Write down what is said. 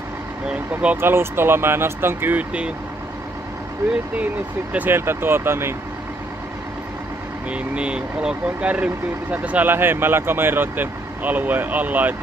Meidän koko kalustolla mä nostan kyytiin. Kyytiin niin sitten sieltä tuota niin, olkoon kärryn kyytissä tässä lähemmällä kameroiden alueen alla. Että.